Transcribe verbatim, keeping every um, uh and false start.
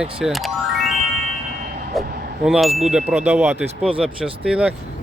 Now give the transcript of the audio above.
Nexia у нас буде продаватись по запчастинах.